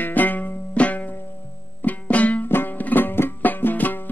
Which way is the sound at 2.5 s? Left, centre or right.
Left.